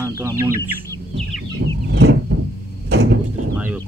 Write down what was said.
Então há muitos. Os 3 maio.